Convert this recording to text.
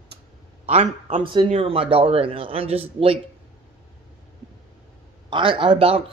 I'm sitting here with my dog right now. I'm just like, I about